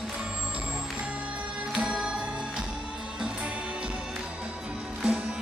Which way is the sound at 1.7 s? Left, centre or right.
Centre.